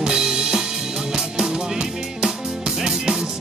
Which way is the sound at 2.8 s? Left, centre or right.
Centre.